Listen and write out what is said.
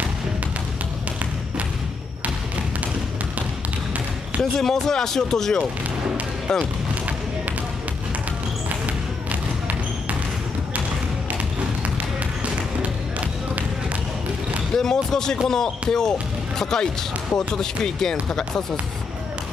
先生、もう少し足を閉じよう。うん。で、もう少しこの手を高い位置、こうちょっと低い剣高い、そうそうそう。